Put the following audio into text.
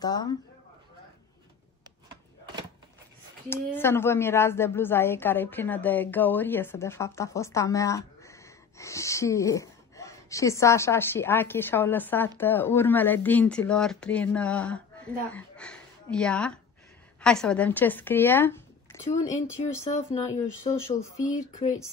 Scrie. Să nu vă mirați de bluza ei care e plină de găuri, este de fapt a fost a mea și Sasha și Aki și-au lăsat urmele dinților prin ea. Hai să vedem ce scrie. Tune into yourself, not your social feed. Create.